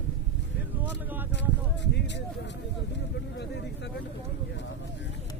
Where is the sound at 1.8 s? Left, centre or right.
Left.